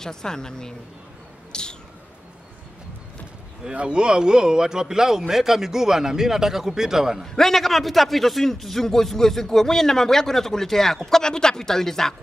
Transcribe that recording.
Sana mimi. Auo, watu wa pilau umeweka miguu bana. Mimi nataka kupita bana. Wewe kama pita pita, usinzungue zungue zungue. Mwenye na mambo yako na kuletea yako. Kama pita pita uende zako.